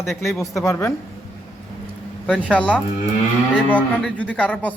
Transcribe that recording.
দেখলেই বুঝতে পারবেন। তো ইনশাআল্লাহ এই বকনাটি যদি কারোর পছন্দ